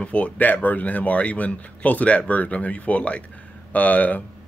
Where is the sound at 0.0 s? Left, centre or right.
Left.